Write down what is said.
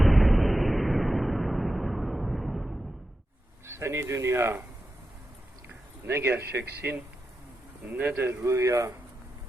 Seni dünya, ne gerçeksin ne de rüya.